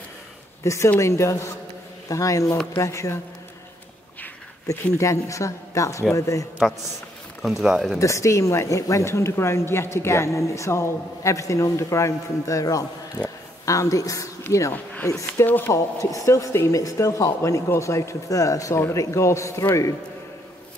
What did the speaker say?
The cylinders, the high and low pressure, the condenser, that's where the... That's under that, isn't it? The steam went, it went underground yet again, and it's all, everything underground from there on. Yeah. And it's, you know, it's still hot, it's still steam, it's still hot when it goes out of there, so that it goes through.